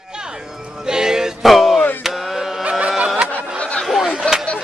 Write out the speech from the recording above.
It's poison.